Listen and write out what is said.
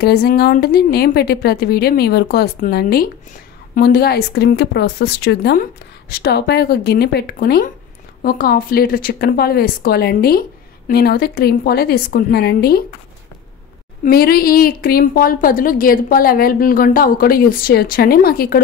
ఎంకరేజింగ్గా ఉంటుంది. నేను పెట్టే ప్రతి వీడియో మీ వరకు వస్తుందండి. ముందుగా ఐస్ క్రీమ్కి ప్రాసెస్ చూద్దాం. స్టవ్ పై ఒక గిన్నె పెట్టుకుని ఒక half litre chicken పాలు వేసుకోవాలండి. నేనైతే క్రీమ్ పాలే తీసుకుంటున్నానండి. మీరు ఈ క్రీమ్ పాలు బదులు గేదె పాలు అవైలబుల్గా ఉంటే అవి కూడా యూస్ చేయొచ్చండి. మాకు ఇక్కడ